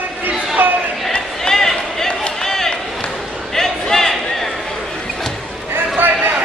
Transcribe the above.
Keep smiling. Hips in, hips in, hips in. Hands right now.